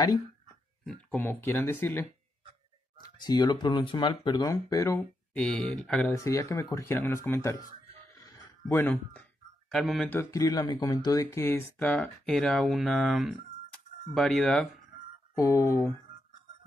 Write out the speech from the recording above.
Como quieran decirle. Si yo lo pronuncio mal, perdón, pero agradecería que me corrigieran en los comentarios. Bueno, al momento de adquirirla me comentó de que esta era una variedad o